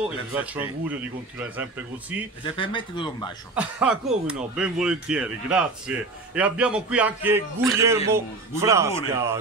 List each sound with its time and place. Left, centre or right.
0.3 s speech: centre
2.4 s speech: centre
3.5 s speech: centre